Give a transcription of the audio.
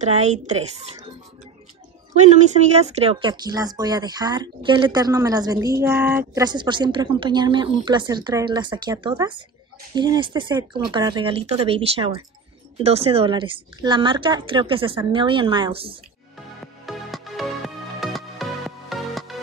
Trae 3. Bueno, mis amigas, creo que aquí las voy a dejar. Que el Eterno me las bendiga. Gracias por siempre acompañarme. Un placer traerlas aquí a todas. Miren este set como para regalito de baby shower. $12. La marca creo que es esa, Million Miles.